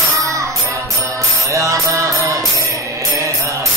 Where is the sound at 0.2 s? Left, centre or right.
Right.